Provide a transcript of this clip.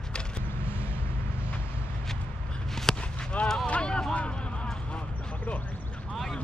पकड़ो।